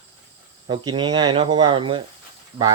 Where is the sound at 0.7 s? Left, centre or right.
Centre.